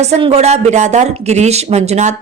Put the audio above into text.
Basanagouda Biradar, Girish Manjunath.